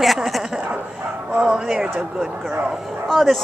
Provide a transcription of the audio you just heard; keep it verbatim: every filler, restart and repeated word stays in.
Oh, there's a good girl. Oh, this.